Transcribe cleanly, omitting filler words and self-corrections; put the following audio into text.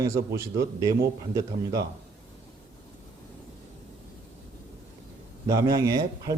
에서 보시듯 네모 반듯합니다. 남향에